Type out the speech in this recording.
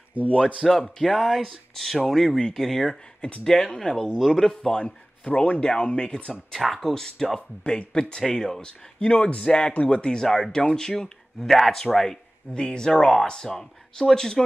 What's up, guys? Tony Rican here, and today I'm gonna have a little bit of fun throwing down making some taco stuffed baked potatoes. You know exactly what these are, don't you? That's right, these are awesome. So let's just go.